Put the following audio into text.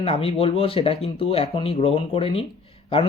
আমি বলবো সেটা কিন্তু এখনই গ্রহণ করে নিন, কারণ।